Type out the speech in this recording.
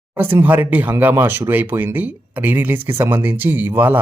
సమరసింహారెడ్డి హంగామా షురు అయిపోయింది. రీ రిలీజ్కి సంబంధించి ఇవాళ.